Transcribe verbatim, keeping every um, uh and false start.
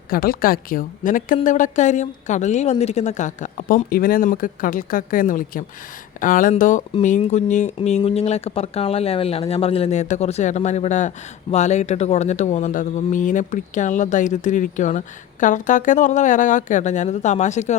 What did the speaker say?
കടൽ കാക്കയോ? നിനക്കെന്താ ഇവിടെ കാര്യം? കടലിൽ വന്നിരിക്കുന്ന കാക്ക. അപ്പം ഇവനെ നമുക്ക് കടൽ കാക്ക എന്ന് വിളിക്കാം. ആളെന്തോ മീൻ കുഞ്ഞ് മീൻ കുഞ്ഞുങ്ങളെയൊക്കെ പറക്കാനുള്ള ലെവലിലാണ്. ഞാൻ പറഞ്ഞില്ലേ നേരത്തെ കുറച്ച് ചേട്ടന്മാർ ഇവിടെ വലയിട്ടിട്ട് കുടഞ്ഞിട്ട് പോകുന്നുണ്ട്. അപ്പം മീനെ പിടിക്കാനുള്ള ധൈര്യത്തിലിരിക്കുവാണ്. കടൽ കാക്ക എന്ന് പറഞ്ഞാൽ വേറെ കാക്ക കേട്ടോ. ഞാനിത് തമാശയ്ക്ക്.